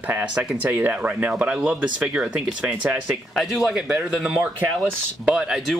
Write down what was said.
Past. I can tell you that right now, but I love this figure. I think it's fantastic. I do like it better than the Mark Callous, but I do